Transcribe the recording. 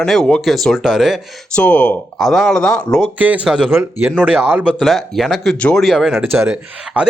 உடனே ஓகே சொல்லிட்டாரு. ஸோ அதனால தான் லோகேஷ் கனகராஜ் அவர்கள் என்னுடைய ஆல்பத்தில் எனக்கு ஜோடியாகவே நடித்தார். அதே.